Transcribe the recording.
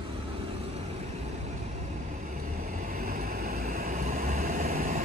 (no speech)